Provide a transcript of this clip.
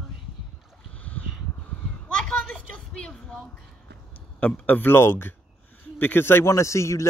Why can't this just be a vlog? A vlog. Because they want to see you.